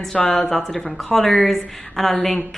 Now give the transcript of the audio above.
Styles, lots of different colors, and I'll link